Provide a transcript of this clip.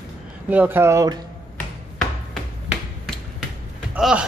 A little cold. Oh.